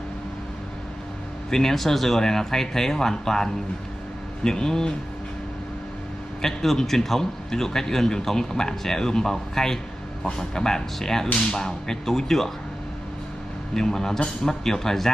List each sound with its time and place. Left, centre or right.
1.5 s a man's voice: centre
6.4 s a man's voice: centre
13.7 s a man's voice: centre